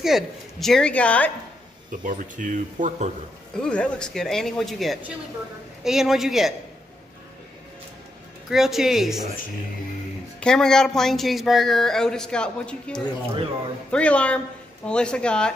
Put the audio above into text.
Good. Jerry got? The barbecue pork burger. Ooh, that looks good. Annie, what'd you get? Chili burger. Ian, what'd you get? Grilled cheese. Grilled cheese. Cameron got a plain cheeseburger. Otis got, what'd you get? Three alarm. Three alarm. Three alarm. Melissa got?